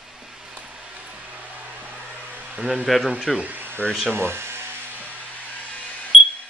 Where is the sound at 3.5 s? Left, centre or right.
Right.